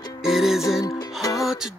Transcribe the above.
It isn't hard to